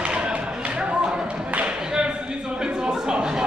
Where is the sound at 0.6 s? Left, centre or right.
Right.